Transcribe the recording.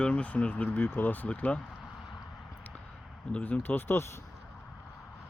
Görmüşsünüzdür büyük olasılıkla. Bu da bizim Tostos.